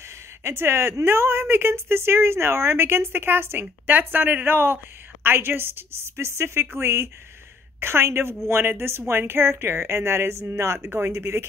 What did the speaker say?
And to, no, I'm against the series now, or I'm against the casting. That's not it at all. I just specifically kind of wanted this one character, and that is not going to be the